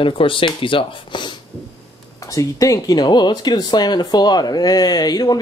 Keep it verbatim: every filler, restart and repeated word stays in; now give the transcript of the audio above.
And of course, safety's off. So you think, you know, well, let's get it to slam it into full auto. Eh, you don't want to